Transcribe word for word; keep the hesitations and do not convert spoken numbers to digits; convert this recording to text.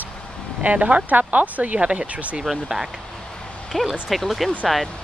And a hardtop. Also, you have a hitch receiver in the back. Okay, let's take a look inside.